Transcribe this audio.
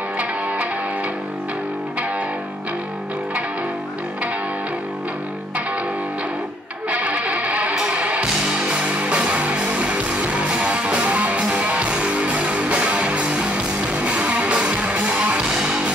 (no speech)